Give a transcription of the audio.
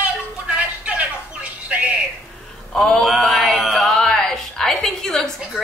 Oh my gosh. I think he looks great.